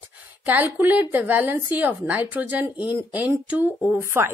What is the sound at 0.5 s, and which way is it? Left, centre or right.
Speech, right.